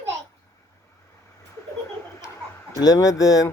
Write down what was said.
Bilemedin.